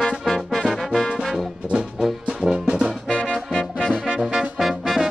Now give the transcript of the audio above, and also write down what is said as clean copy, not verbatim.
(no speech)